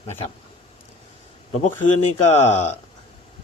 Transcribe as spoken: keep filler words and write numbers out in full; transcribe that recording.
นะครับ หลวงพ่อคืนนี่ก็